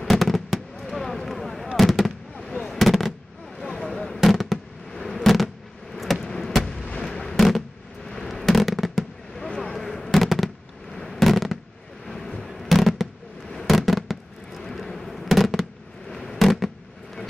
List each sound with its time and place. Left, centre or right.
0.0 s fireworks: centre
0.7 s a sound: centre
1.8 s fireworks: centre
3.1 s fireworks: centre
4.1 s fireworks: centre
6.2 s a sound: centre
9.6 s fireworks: centre
12.1 s a sound: centre
12.4 s fireworks: centre